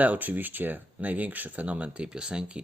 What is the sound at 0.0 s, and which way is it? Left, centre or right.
Speech, right.